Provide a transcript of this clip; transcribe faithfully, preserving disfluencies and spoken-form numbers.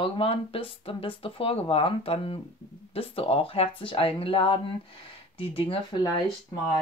Vorgewarnt bist, dann bist du vorgewarnt, dann bist du auch herzlich eingeladen, die Dinge vielleicht mal